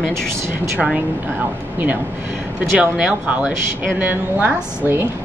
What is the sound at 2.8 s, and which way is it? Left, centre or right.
Speech, centre.